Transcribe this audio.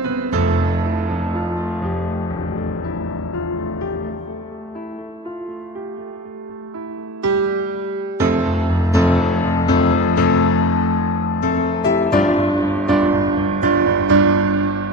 (no speech)